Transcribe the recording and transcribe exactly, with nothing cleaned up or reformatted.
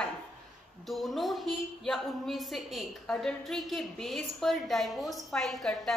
दोनों ही या उनमें से एक अडल्ट्री के बेस पर डाइवोर्स फाइल करता।